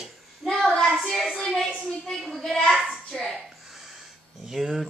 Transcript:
No, that seriously makes me think of a good acid trip. You.